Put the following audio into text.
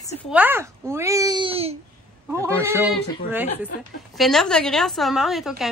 C'est froid? Oui! C'est pas chaud, c'est pas chaud. Ouais, c'est ça. Il fait 9 degrés en ce moment, on est au